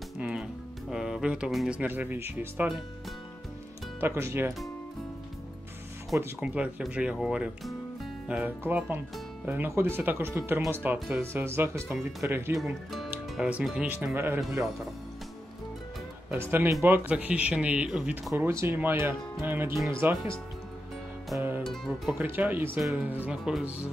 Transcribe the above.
Виготовлені з нержавіючої сталі. Також є, входить в комплект, як вже я говорив, клапан. Знаходиться також тут термостат з захистом від перегріву з механічним регулятором. Стальний бак захищений від корозії, має надійний захист, покриття із